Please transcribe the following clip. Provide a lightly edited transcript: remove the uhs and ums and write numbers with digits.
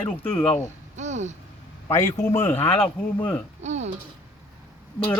ลูกตื้อเอา อืม ไปคู่มือหาเราคู่มือ อืม มือ